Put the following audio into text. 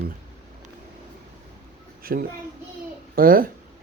Şimdi he?